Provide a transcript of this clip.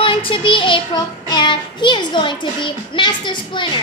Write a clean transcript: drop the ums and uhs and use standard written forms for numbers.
Going to be April, and he is going to be Master Splinter.